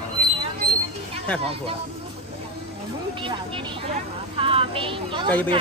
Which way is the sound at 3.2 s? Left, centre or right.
Centre.